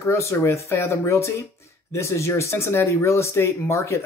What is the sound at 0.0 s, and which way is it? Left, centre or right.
Speech, left.